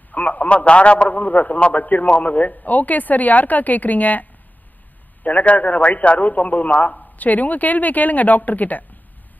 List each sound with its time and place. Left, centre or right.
0.1 s a man's voice: left